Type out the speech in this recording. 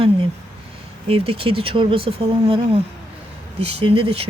Annem. Evde kedi çorbası falan var ama dişlerinde de.